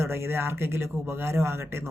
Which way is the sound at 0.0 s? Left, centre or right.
Right.